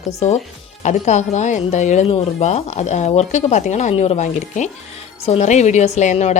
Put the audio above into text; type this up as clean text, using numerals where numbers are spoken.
So அதுக்காக தான் இந்த 700 ரூபா. அது ஒர்க்குக்கு பார்த்தீங்கன்னா 500 வாங்கியிருக்கேன். ஸோ நிறைய வீடியோஸில் என்னோடய